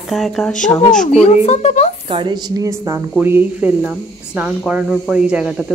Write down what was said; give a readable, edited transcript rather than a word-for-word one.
একা একা সাহস করে কারেজ নিয়ে স্নান করিয়েই ফেললাম। স্নান করানোর পর এই জায়গাটাতে।